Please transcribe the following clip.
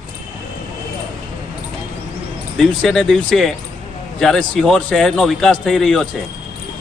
દિવસે ને દિવસે જ્યારે સિહોર શહેરનો વિકાસ થઈ રહ્યો છે.